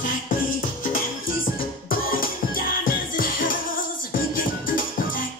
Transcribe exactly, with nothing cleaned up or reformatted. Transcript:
Like me, and he's buying diamonds and pearls. He can't do like.